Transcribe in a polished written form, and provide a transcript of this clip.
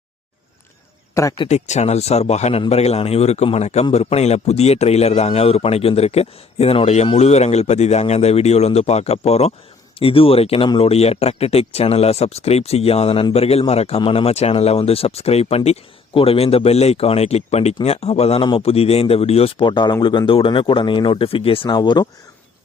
Tractor Tech channel சார்பாக நண்பர்கள் அனைவருக்கும் வணக்கம். விற்பனையில் புதிய ட்ரெய்லர் தாங்க விற்பனைக்கு வந்திருக்கு. இதனுடைய முழு விவரங்கள் பற்றி தாங்க இந்த வீடியோவில் வந்து பார்க்க போகிறோம். இது வரைக்கும் நம்மளுடைய டிராக்டர்டெக் சேனலை சப்ஸ்கிரைப் செய்யாத நண்பர்கள் மறக்காமல் நம்ம சேனலை வந்து சப்ஸ்கிரைப் பண்ணி கூடவே இந்த பெல் ஐக்கானை கிளிக் பண்ணிக்கங்க. அப்போ தான் நம்ம புதிதே இந்த வீடியோஸ் போட்டாலும் உங்களுக்கு வந்து உடனுக்குடனே நோட்டிஃபிகேஷனாக வரும்.